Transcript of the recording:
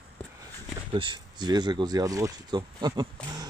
Ktoś zwierzę go zjadło, czy co?